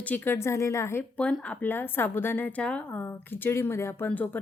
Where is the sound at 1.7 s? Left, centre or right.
Left.